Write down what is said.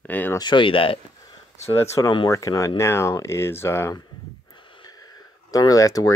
And I'll show you that. So that's what I'm working on now is, don't really have to worry.